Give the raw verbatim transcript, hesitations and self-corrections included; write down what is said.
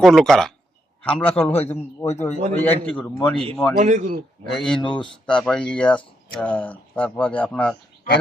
করলো কারা? হামলা করলো ওই যে- ওই যে ওই- ওই অ্যান্টি গ্রুপ, মনির মনির ইউনুস, তারপর ইলিয়াস, আহ, তারপরে আপনার।